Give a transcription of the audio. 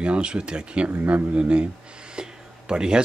Be honest with you, I can't remember the name. But he had